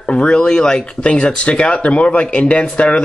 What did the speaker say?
Really like things that stick out. They're more of like indents that are